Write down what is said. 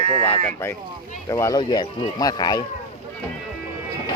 ก็ว่ากันไป แต่ว่าเราแยกลูกมาขาย